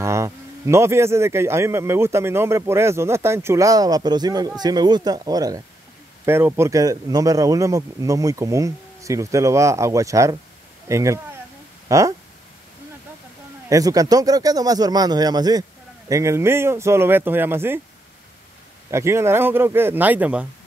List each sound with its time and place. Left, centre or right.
0.0 s speech: centre
13.7 s speech: centre
18.9 s speech: centre